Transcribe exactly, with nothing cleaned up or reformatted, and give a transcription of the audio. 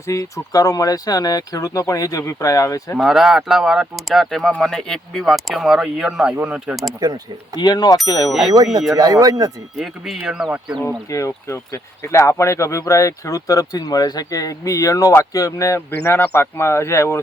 થી છુટકારો મળે છે અને ખેડૂતનો પણ એ જ અભિપ્રાય આવે છે. મારા આટલા વાળા તૂટ્યા તેમાં મને એક બી વાક્ય મારો ઈયળનો આવ્યો નથી હજુ. વાક્ય નથી. ઈયળનો વાક્ય આવ્યો? આવ્યો જ એક બી ઈયળનો નથી, આવ્યો જ નથી. એક બી ઈયળનો વાક્ય નહીં મળે. Okay okay okay એટલે આ પણ એક અભિપ્રાય ખેડૂત તરફથી જ મળે છે કે એક બી ઈયળનો વાક્ય એમને ભીંડાના પાકમાં હજી આવ્યો.